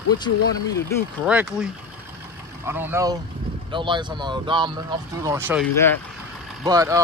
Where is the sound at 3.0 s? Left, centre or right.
Right.